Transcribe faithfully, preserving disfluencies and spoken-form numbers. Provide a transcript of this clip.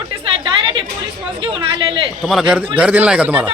Notice नाही, direct हे police force घेऊन आलेले. तुम्हाला घर घर दिलं नाही का तुम्हाला?